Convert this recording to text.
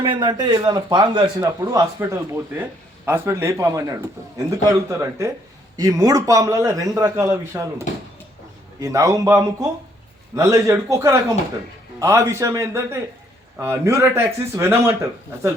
ఏంటంటే ఏదైనా పాము కరిచినప్పుడు హాస్పిటల్ పోతే హాస్పిటల్ ఏ పాము అని అడుగుతారు. ఎందుకు అడుగుతారంటే ఈ మూడు పాములలో రెండు రకాల విషయాలు ఉంటాయి. ఈ నాగుంపాముకు నల్లజేడుకు ఒక రకం ఉంటుంది. ఆ విషయం ఏంటంటే న్యూరోటాక్సిస్ వెనమ్ అంటారు. అసలు.